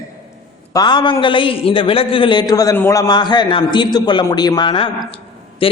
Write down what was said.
பாவங்களை இந்த விளக்குகள் ஏற்றுவதன் மூலமாக நாம் தீர்த்து கொள்ள முடியுமானா?